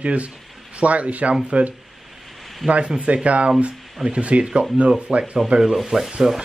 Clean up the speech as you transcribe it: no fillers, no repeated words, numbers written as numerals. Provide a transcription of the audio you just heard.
Slightly chamfered, nice and thick arms, and you can see it's got no flex or very little flex. So